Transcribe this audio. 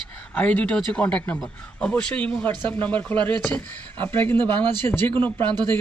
আর এই দুটো হচ্ছে কন্ট্যাক্ট নাম্বার। অবশ্যই imo WhatsApp number খোলা রয়েছে, আপনারা কিন্তু বাংলাদেশের যে কোনো প্রান্ত থেকে।